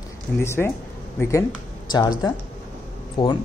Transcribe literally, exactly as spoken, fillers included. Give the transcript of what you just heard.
In this way we can charge the phone.